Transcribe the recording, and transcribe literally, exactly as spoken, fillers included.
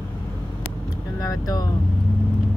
Leonardo.